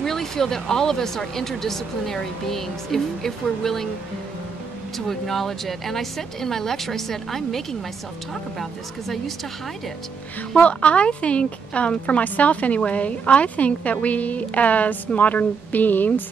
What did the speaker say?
Really feel that all of us are interdisciplinary beings if we're willing to acknowledge it. And I said in my lecture, I said, I'm making myself talk about this because I used to hide it. Well, I think, for myself anyway, I think that we as modern beings